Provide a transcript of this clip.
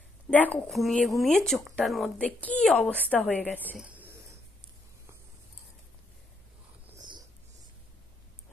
দেখো ঘুমিয়ে ঘুমিয়ে চোখটার মধ্যে কি অবস্থা হয়ে গেছে।